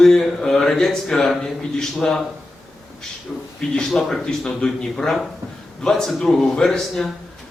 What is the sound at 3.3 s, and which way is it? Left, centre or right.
Speech, centre.